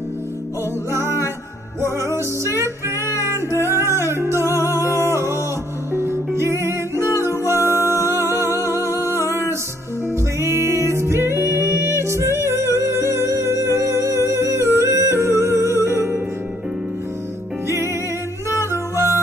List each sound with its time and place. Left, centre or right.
0.9 s music: right
10.4 s music: right
18.5 s music: right